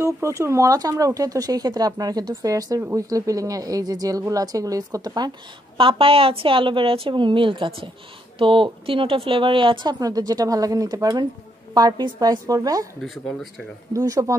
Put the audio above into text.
প্রচুর মরা চামড়া উঠে, তো সেই ক্ষেত্রে আপনারা কিন্তু ফেয়ার্সের উইকলি পিলিং এর এই যে জেলগুলো আছে এগুলো ইউজ করতে পারেন। পাপায়া আছে, অ্যালোভেরা আছে এবং মিল্ক আছে। তো তিনোটা ফ্লেভারই আছে, আপনাদের যেটা ভালো লাগে নিতে পারবেন। Per piece price পড়বে 250 টাকা। 250।